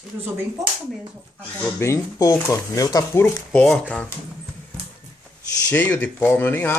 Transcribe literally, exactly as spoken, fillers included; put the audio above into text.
Ele usou bem pouco mesmo. Usou bem pouco, ó. O meu tá puro pó, tá? Cheio de pó, meu nem